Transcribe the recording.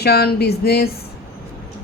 Business.